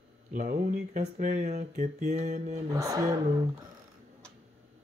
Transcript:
La única estrella que tiene mi cielo.